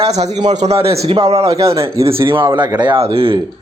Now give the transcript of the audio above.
சசிகுமார் சொன்னார் சினிமா விழாவில் வைக்காதுன்னு. இது சினிமா விழா கிடையாது.